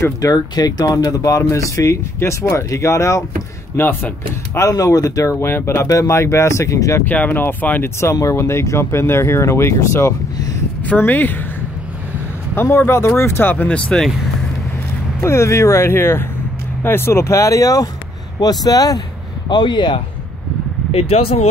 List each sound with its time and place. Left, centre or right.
0.2 s speech: left
0.9 s speech: left
3.7 s speech: left
4.6 s speech: left
7.1 s speech: left
8.0 s speech: left
11.0 s speech: left
12.5 s speech: left
13.7 s speech: centre
15.2 s speech: left
18.4 s speech: left
19.5 s speech: left